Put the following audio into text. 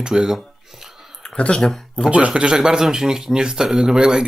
Czuję go. Ja też nie. W ogóle. Chociaż jak bardzo bym się nie.